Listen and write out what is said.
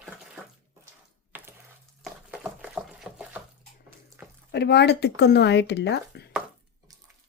ഒരുപാട് തിക്കൊന്നും ആയിട്ടില്ല.